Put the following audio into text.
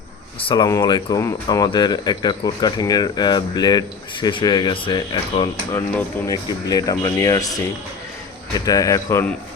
আসসালামু আলাইকুম। আমাদের একটা কোট কাটিংয়ের ব্লেড শেষ হয়ে গেছে, এখন নতুন একটি ব্লেড আমরা নিয়ে আসছি। এটা এখন।